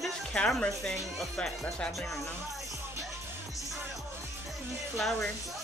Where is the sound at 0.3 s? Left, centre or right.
Centre.